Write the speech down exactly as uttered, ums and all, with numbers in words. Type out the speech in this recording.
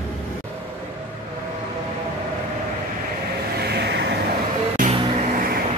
(no speech)